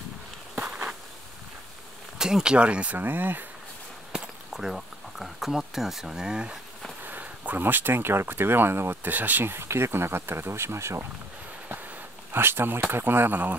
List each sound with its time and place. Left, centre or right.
0.6 s walk: right
2.1 s speech: centre
3.0 s speech: right
4.1 s speech: centre
7.0 s speech: right
12.3 s speech: right